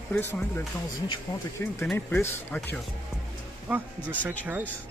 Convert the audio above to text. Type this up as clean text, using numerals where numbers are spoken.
Preço, né? Deve estar uns 20 conto aqui, não tem nem preço. Aqui, ó. Ah, R$ 17.